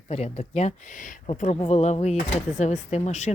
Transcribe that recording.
Порядок. Я попробувала виїхати, завести машину.